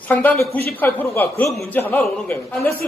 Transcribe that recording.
상담의 98%가 그 문제 하나로 오는 거예요. 하네스.